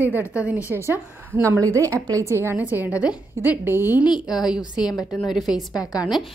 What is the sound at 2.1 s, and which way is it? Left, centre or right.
Speech, right.